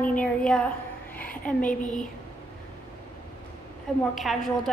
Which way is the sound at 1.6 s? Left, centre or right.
Left.